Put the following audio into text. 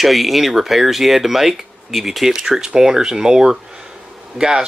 Show you any repairs he had to make, give you tips, tricks, pointers, and more. Guys,